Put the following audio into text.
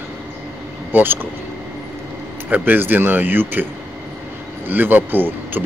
Bosco, based in UK, Liverpool to be.